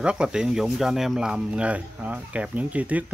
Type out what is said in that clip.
Rất là tiện dụng cho anh em làm nghề. Đó, kẹp những chi tiết.